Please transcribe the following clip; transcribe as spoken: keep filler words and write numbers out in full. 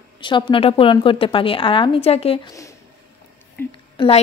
স্বপ্নটা পূরণ করতে পারি। আর আমি যাকে লাইফ।